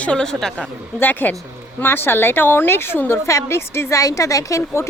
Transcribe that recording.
1600 টাকা। দেখেন মাশাআল্লাহ, এটা অনেক সুন্দর ফ্যাব্রিক্স ডিজাইনটা দেখেন, কোটি।